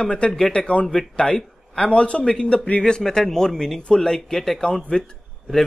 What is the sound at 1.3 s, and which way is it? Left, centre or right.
A man's voice, left.